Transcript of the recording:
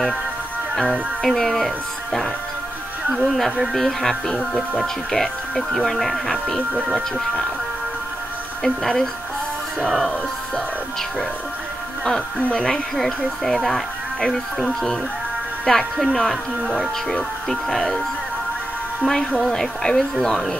And it is that you will never be happy with what you get if you are not happy with what you have. And that is so, so true. When I heard her say that, I was thinking that could not be more true, because my whole life I was longing.